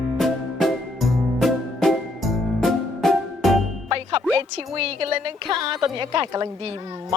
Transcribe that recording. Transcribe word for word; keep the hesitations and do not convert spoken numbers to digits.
ไปขับ เอ ที วี กันเลยนะคะ ตอนนี้อากาศกำลังดีม